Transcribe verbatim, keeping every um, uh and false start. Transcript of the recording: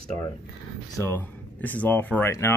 Start. So this is all for right now.